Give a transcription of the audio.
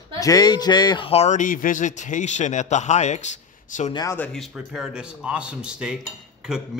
JJ Hardy visitation at the Hayeks. So now that he's prepared this awesome steak, cooked